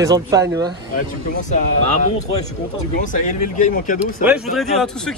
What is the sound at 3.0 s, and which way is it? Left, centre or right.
Speech, left.